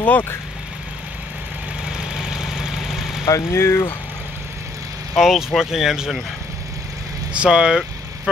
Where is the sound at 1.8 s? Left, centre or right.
Centre.